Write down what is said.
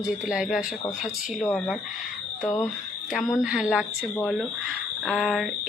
যেহেতু লাইভে আসার কথা ছিল আমার, তো কেমন হ্যাঁ লাগছে বলো। আর।